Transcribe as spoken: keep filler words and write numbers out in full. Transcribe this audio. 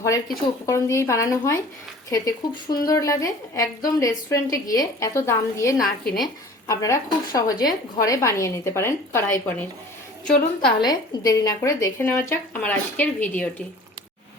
ঘরের কিছু উপকরণ দিয়েই বানানো হয়, খেতে খুব সুন্দর লাগে। একদম রেস্টুরেন্টে গিয়ে এত দাম দিয়ে না কিনে আপনারা খুব সহজে ঘরে বানিয়ে নিতে পারেন কড়াই পনির। চলুন তাহলে দেরি না করে দেখে নেওয়া যাক আমার আজকের ভিডিওটি।